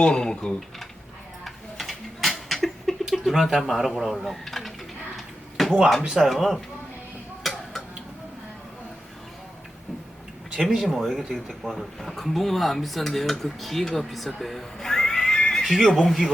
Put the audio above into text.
놓으면 그 누나한테 한번 알아보라 그러려고. 뭐가 안 비싸요. 재미지 뭐 애기 되게 데리고 와서. 금붕어는 안 비싼데요. 그 기계가 비쌀 거예요. 기계가 뭔 기계?